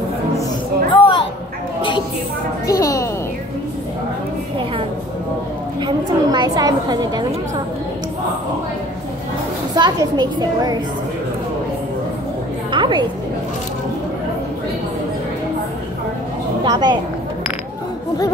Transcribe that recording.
Oh, it stinks. Okay, I'm having some on my side because it doesn't have salt. The salt just makes it worse. Aubrey. Stop it.